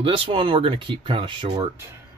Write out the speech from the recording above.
This one we're going to keep kind of short.